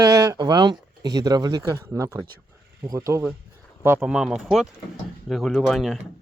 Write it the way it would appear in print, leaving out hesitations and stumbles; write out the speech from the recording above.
Вам гідравліка на причіп. Готове. Папа, мама, вход, регулювання.